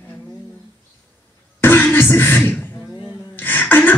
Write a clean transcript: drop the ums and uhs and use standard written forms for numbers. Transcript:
Bwana sifiwe.